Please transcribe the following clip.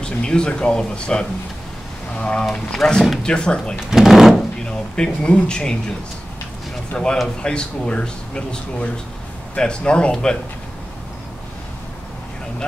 Of music all of a sudden, dressing differently, big mood changes. For a lot of high schoolers, middle schoolers, that's normal, but